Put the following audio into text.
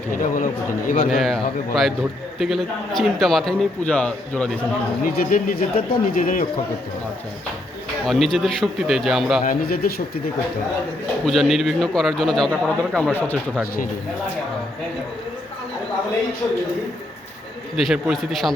এটা বলা কঠিন। এবার মানে প্রায় ধরতে গেলে চিন্তা মাথায় নিয়ে পূজা জোড়া দিয়েছেন। নিজেদেরটা নিজেদেরই রক্ষা করতে হবে। আচ্ছা আচ্ছা, আর নিজেদের শক্তিতে যে আমরা হ্যাঁ, নিজেদের শক্তিতে করতে হবে। পূজা নির্বিঘ্ন করার জন্য যা যা করা দরকার আমরা সচেষ্ট থাকবো। দেশের পরিস্থিতি শান্ত।